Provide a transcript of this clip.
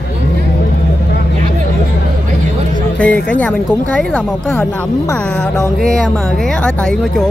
Thì cả nhà mình cũng thấy là một cái hình ảnh mà đoàn ghe mà ghé ở tại ngôi chùa.